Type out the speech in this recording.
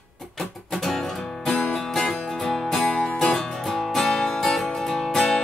(no speech)